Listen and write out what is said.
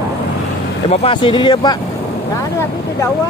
Bapak asli di dieu, Pak? Nah, ini abdi di Daua.